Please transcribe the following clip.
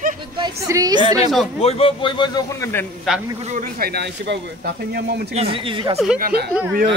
स्रि स्रि। बयबो ज' खनगोन दे। दाख्लैनिखौथ' रोंखायोना एसेबाबो। दाख्लैनिया मा मोनसे गाना? इजि खासोमोन गाना। बबेयो?